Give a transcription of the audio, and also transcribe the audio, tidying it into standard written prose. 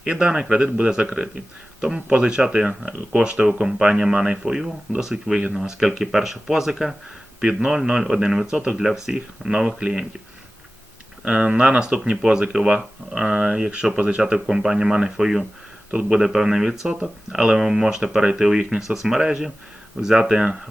І даний кредит буде закритий. Тому позичати кошти у компанії Money4U досить вигідно, оскільки перша позика під 0,01% для всіх нових клієнтів. На наступні позики, якщо позичати в компанії Money4U, тут буде певний відсоток, але ви можете перейти у їхні соцмережі, взяти.